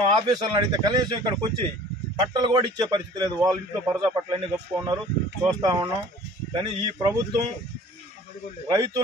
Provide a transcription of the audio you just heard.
ఆఫీసర్లను అడిగితే కనీసం ఇక్కడికి వచ్చి పట్టలు కూడా ఇచ్చే పరిస్థితి లేదు. వాళ్ళ ఇంట్లో పరజా పట్టలన్నీ కప్పుకున్నారు, చూస్తూ ఉన్నాం. కానీ ఈ ప్రభుత్వం రైతులు.